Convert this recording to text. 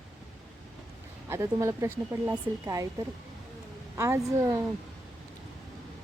आता तुम्हाला प्रश्न पडला असेल काय, तर आज.